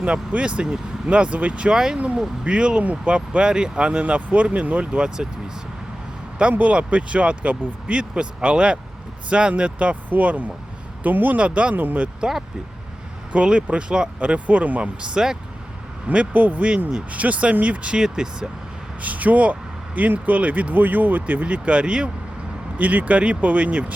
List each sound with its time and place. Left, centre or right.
0.3 s speech: right
1.7 s speech: centre
2.4 s speech: right
4.9 s speech: right
6.5 s speech: right
11.3 s speech: right
11.7 s speech: right
12.2 s speech: right
14.4 s speech: right
14.8 s speech: right
16.1 s speech: right
17.9 s speech: centre
19.0 s speech: right
22.8 s speech: right